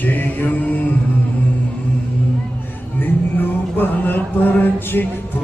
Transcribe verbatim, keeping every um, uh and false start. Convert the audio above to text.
నిన్ను బలపరచి.